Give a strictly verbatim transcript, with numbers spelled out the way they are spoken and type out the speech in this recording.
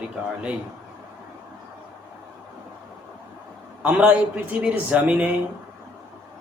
আলাইহি। আমরা এই পৃথিবীর জামিনে।